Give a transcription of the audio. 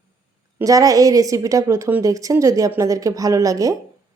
যারা এই রেসিপিটা প্রথম দেখছেন, যদি আপনাদেরকে ভালো লাগে।